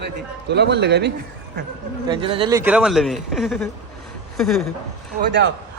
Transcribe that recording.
तुला म्हणलं काय मी? त्यांच्या त्यांच्या लेकीला म्हणलं मी. हो द्या.